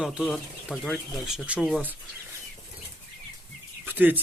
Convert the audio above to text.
То так, давайте далі. Якщо у вас птиці